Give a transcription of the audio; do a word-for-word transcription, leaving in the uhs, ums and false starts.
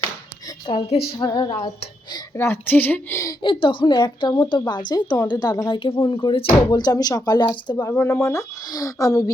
কালকে সারা রাত, রাত্রিরে এ তখন একটা মতো বাজে, তোমাদের দাদাভাইকে ফোন করেছি, ও বলছে আমি সকালে আসতে পারবো না মানা, আমি।